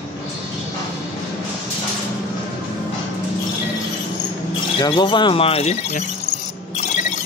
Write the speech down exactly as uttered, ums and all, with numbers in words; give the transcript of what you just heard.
Yeah, go find your mom already. Yeah.